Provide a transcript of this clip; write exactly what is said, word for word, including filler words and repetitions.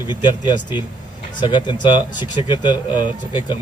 विद्यार्थी असतील, सगळ्या त्यांचा शिक्षकेतर अ, जो काही कर्म.